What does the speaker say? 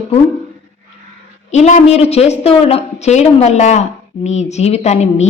ఇలా మీరు చేయడం వల్ల మీ జీవితాన్ని.